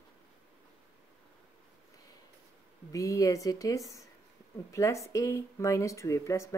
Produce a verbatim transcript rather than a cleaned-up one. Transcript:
B as it is, plus A minus two A plus.